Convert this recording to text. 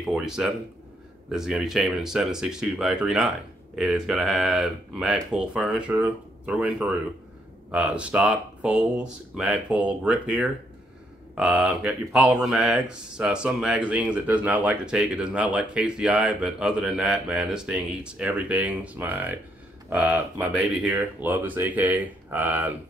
47. This is going to be chambered in 7.62 by 39. It is going to have Magpul furniture through and through. The stock folds, Magpul grip here. Got your polymer mags. Some magazines it does not like to take. It does not like KCI, but other than that, man, this thing eats everything. It's my baby here. Love this AK.